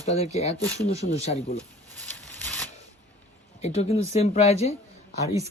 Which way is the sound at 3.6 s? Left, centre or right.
Left.